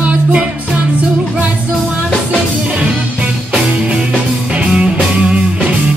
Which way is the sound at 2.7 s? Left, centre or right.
Right.